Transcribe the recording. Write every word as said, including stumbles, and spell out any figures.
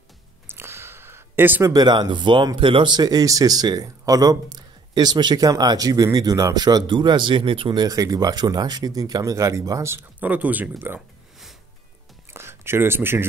اسم برند وان پلاس ایس سه. حالا اسمش یکم عجیبه، می‌دونم شاید دور از ذهنتونه، خیلی بچه نشنیدین، کمی غریبه است. حالا توضیح می‌دم چرا اسمش اینجوری.